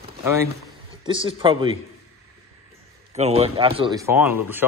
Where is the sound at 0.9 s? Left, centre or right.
Centre.